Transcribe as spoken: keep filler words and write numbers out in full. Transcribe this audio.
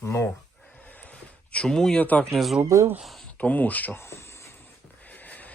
Но чому я так не зробив? Тому що.